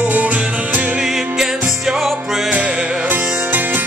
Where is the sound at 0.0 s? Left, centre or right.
Right.